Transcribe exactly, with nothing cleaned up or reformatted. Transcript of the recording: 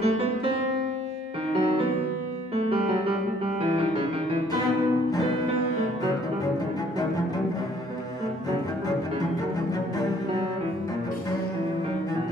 (no speech)